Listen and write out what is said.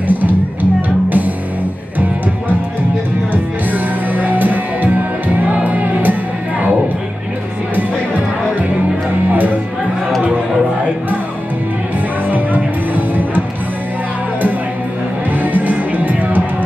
Oh. All right.